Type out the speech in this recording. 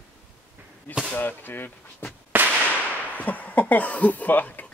You suck, dude. Fuck.